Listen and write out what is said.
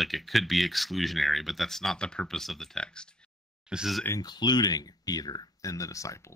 Like it could be exclusionary, but that's not the purpose of the text. This is including Peter and the disciples.